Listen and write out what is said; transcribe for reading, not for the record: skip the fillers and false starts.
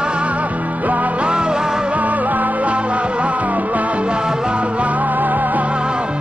La la la la la la la la la la la.